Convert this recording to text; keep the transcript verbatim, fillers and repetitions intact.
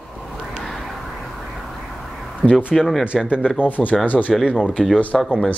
Yo fui a la universidad a entender cómo funciona el socialismo, porque yo estaba convencido.